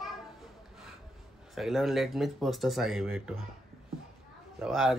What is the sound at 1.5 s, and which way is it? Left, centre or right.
Speech, centre.